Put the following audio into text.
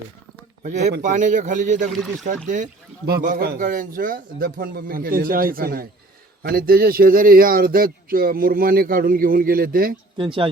म्हणजे हे पाण्याच्या खाली जे दगडी दिसतात ते भागवत काळ्यांचं दफनभूमी केलेलं ठिकाण आहे. आणि त्याच्या शेजारी हे अर्ध मुरमाने काढून घेऊन गेले ते. त्यांची आई.